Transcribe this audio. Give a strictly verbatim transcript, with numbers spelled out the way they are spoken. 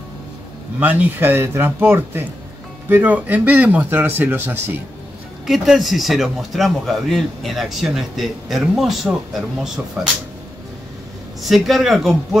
Manija de transporte, pero en vez de mostrárselos así, ¿qué tal si se los mostramos, Gabriel, en acción a este hermoso, hermoso farol? Se carga con